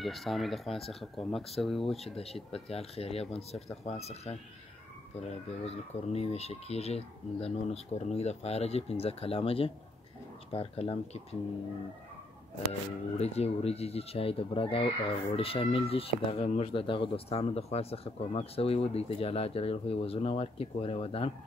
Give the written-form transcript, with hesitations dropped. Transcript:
دوستانو د خوا څخه کومک سوی و چې د شهید پتیال خیریه بنسټ د خوا څخه پر بېوزلو کورنیو ویشل کېږي. د 19 کورنیو دپاره چې 5 قلمه دي، چې په هر قلم کې اوړه دي، وریجې دي، چای د برد او غوړي شامل دي، چې دغه موږ د دغه دوستانو د خوا څخه کومک سوی و. دوی ته جلا جلاله عوضونه ورکړي، کور یې ودان.